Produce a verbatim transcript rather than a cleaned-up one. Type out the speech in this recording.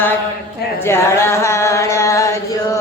ઝળહળ.